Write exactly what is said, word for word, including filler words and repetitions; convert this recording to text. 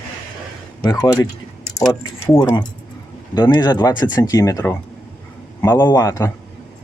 Виходить, от фурм до низа двадцять сантиметрів. Маловато.